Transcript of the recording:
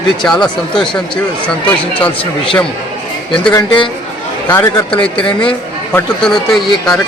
ఇది చాలా సంతోషించాల్సిన విషయం. ఎందుకంటే కార్యకర్తలు అయితేనేమి పట్టుదలతో ఈ.